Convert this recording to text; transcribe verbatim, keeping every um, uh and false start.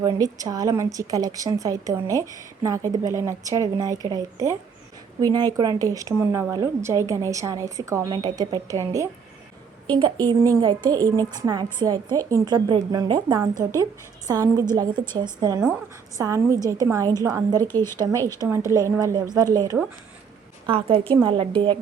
అండి, చాలా మంచి కలెక్షన్స్ అయితే ఉన్నాయి. నాకైతే భలే నచ్చాడు వినాయకుడు అయితే. వినాయకుడు అంటే ఇష్టం ఉన్న వాళ్ళు జై గణేష అనేసి కామెంట్ అయితే పెట్టండి. ఇంకా ఈవినింగ్ అయితే ఈవినింగ్ స్నాక్స్ అయితే ఇంట్లో బ్రెడ్ నుండే దాంతో శాండ్విచ్ లాగైతే చేస్తున్నాను. శాండ్విచ్ అయితే మా ఇంట్లో అందరికీ ఇష్టమే, ఇష్టం అంటే లేని వాళ్ళు ఎవ్వరు లేరు. ఆఖరికి మా లడ్డు.